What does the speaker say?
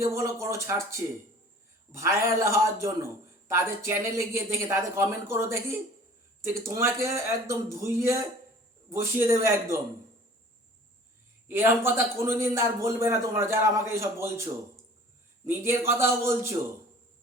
বলো করো ছাড়ছে ভাইরাল হওয়ার জন্য, তাদের চ্যানেলে গিয়ে দেখে তাদের কমেন্ট করো দেখি, তোমাকে একদম ধুইয়ে বসিয়ে দেবে একদম। এরকম কথা কোনোদিন আর বলবে না তোমরা যারা আমাকে এসব বলছো, নিজের কথাও বলছো।